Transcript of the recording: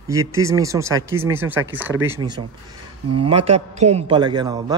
700 ming so'm, 800 ming so'm, 845 ming so'm. Motopompalarga navbat.